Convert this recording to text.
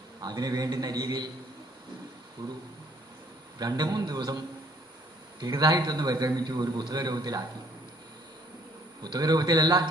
അതിന് വേണ്ടുന്ന രീതിയിൽ ഒരു 2-3 ദിവസം ചെറുതായിട്ടൊന്ന് പരിശ്രമിച്ചു ഒരു പുസ്തക രൂപത്തിലാക്കി. പുസ്തക രൂപത്തിലല്ല.